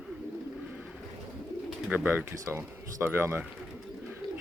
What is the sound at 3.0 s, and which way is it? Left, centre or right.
Speech, right.